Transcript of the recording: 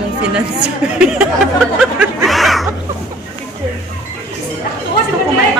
Financer.